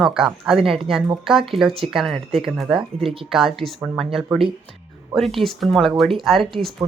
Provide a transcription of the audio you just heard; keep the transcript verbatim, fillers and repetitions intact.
നോക്കാം. അതിനായിട്ട് ഞാൻ മുക്കാൽ കിലോ ചിക്കനാണ് എടുത്തേക്കുന്നത്. ഇതിലേക്ക് കാൽ ടീസ്പൂൺ മഞ്ഞൾപ്പൊടി, ഒരു ടീസ്പൂൺ മുളക് പൊടി, അര ടീസ്പൂൺ.